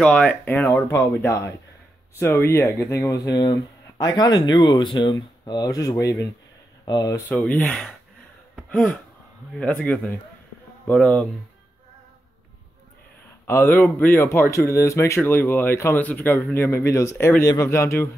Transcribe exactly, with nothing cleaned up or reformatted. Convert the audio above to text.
Shot, and I would have probably died. So yeah, good thing it was him. I kinda knew it was him. Uh, I was just waving. Uh, so yeah. That's a good thing. But, um, uh, there will be a part two to this. Make sure to leave a like, comment, subscribe if you're new. I make videos every day if I have time to.